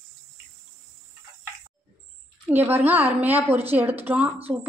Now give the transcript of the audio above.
இங்கே பாருங்கள், அருமையாக பொரித்து எடுத்துட்டோம். சூப்பர்.